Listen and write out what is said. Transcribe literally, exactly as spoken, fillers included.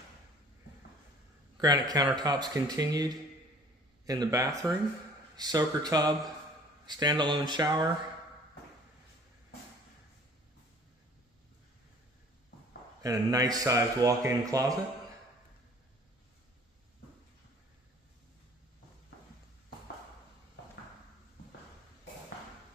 Granite countertops continued in the bathroom. Soaker tub, standalone shower, and a nice sized walk-in closet.